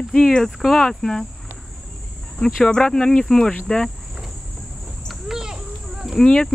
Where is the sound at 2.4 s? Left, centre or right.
Centre.